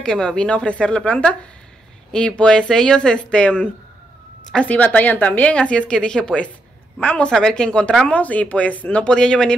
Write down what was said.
Que me vino a ofrecer la planta. Y pues ellos, así batallan también. Así es que dije, pues vamos a ver qué encontramos. Y pues no podía yo venir.